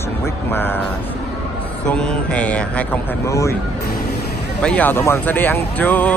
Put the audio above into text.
Week mà xuân hè 2020. Bây giờ tụi mình sẽ đi ăn trưa.